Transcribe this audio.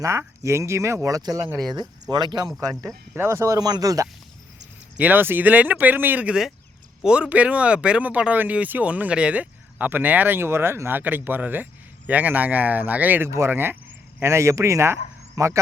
நான் எங்கேயுமே உழைச்செல்லாம் கிடையாது. உழைக்காம உட்காந்துட்டு இலவச வருமானத்தில் தான். இலவச இதில் என்ன பெருமை இருக்குது? ஒரு பெருமைப்பட வேண்டிய விஷயம் ஒன்றும் கிடையாது. அப்போ நேராக இங்கே போகிறாரு, நகைக்கடைக்கு போகிறாரு. ஏங்க நாங்கள் நகை எடுக்க போகிறோங்க. ஏன்னா எப்படின்னா மக்கள்.